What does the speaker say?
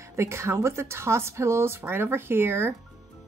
They come with the toss pillows right over here.